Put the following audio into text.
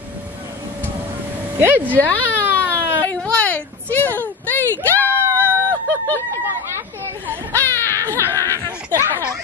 Good job. 1, 2, 3, go!